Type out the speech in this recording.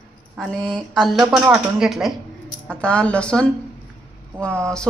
आणि आलं पण वाटून घेतलं आहे. आता लसूण.